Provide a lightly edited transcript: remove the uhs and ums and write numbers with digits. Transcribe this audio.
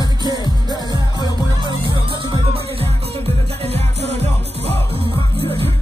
가득해. 어여 모여 어여 모여 하지 말고.